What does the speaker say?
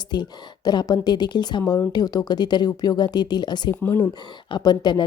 असतील तर आपण ते देखील सांभाळून ठेवतो, कधीतरी उपयोगात येतील असे म्हणून आपण त्यांना.